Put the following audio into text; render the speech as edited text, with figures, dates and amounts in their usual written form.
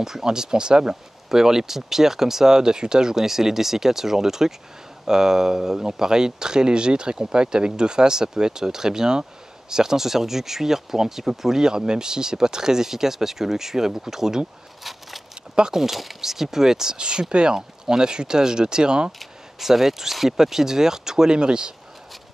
Plus indispensable. Il peut y avoir les petites pierres comme ça d'affûtage, vous connaissez les DC4, ce genre de truc. Donc pareil, très léger, très compact, avec deux faces, ça peut être très bien. Certains se servent du cuir pour un petit peu polir, même si c'est pas très efficace parce que le cuir est beaucoup trop doux. Par contre, ce qui peut être super en affûtage de terrain, ça va être tout ce qui est papier de verre, toile émery.